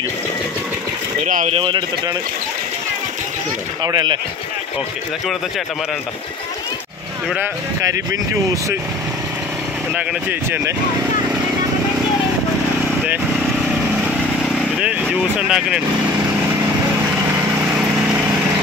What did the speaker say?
രാവിലെ മുതൽ എടുത്തിട്ടാണ് അവിടെ അല്ലേ? ഓക്കെ, ഇതൊക്കെ ഇവിടുത്തെ ചേട്ടന്മാരാണ് കേട്ടോ. ഇവിടെ കരിമീൻ ജ്യൂസ് ഉണ്ടാക്കണ ചേച്ചി തന്നെ. ഇത് ജ്യൂസ് ഉണ്ടാക്കണേണ്.